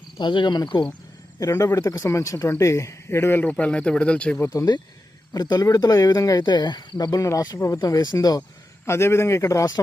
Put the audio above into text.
తాజాగా మనకు ఈ రెండో విడతకు సంబంధించినటువంటి 7,000 రూపాయలను అయితే విడుదల చేయబోతుంది. మరి తొలి విడతలో ఏ విధంగా అయితే డబ్బులను రాష్ట్ర ప్రభుత్వం వేసిందో అదేవిధంగా ఇక్కడ రాష్ట్ర